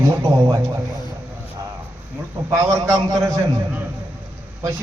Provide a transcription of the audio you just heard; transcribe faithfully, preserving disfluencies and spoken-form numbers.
મોટો અવાજ કરે. મૂળ તો પાવર કામ કરે છે ને. પછી.